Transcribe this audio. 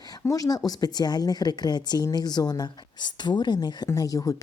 Можна у спеціальних рекреаційних зонах, створених на його.